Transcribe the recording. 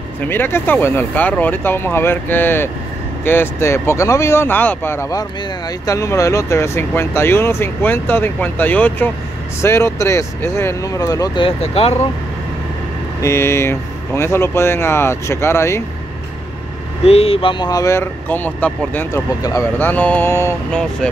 Se mira que está bueno el carro. Ahorita vamos a ver qué porque no ha habido nada para grabar. Miren, ahí está el número de lote, 51 50 58 03. Ese es el número de lote de este carro. Y con eso lo pueden checar ahí. Y vamos a ver cómo está por dentro, porque la verdad no sé.